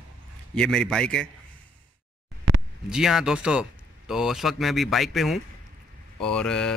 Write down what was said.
ये मेरी बाइक है। जी हाँ दोस्तों, तो इस वक्त मैं अभी बाइक पे हूँ और।